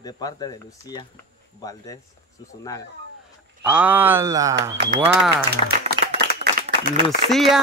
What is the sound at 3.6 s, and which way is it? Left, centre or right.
Speech, centre.